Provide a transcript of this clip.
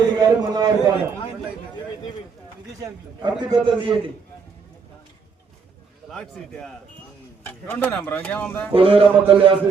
గారు మన్నవారిపాలెం. కమిటీ పెద్దలు తీయండి. రెండో నెంబర్ ఇంకేముందా? పోలేరమ్మ తల్లి.